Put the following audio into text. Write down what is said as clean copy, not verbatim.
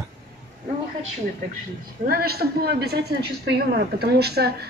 Ну, не хочу я так жить. Надо, чтобы было обязательно чувство юмора, потому что.